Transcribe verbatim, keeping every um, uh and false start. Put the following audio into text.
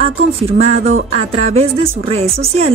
Ha confirmado a través de sus redes sociales.